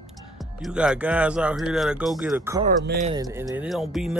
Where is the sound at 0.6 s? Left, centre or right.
Centre.